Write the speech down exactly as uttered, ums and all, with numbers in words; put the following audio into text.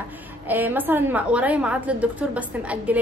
آه، مثلا ورايا ميعاد للدكتور بس مأجلاه.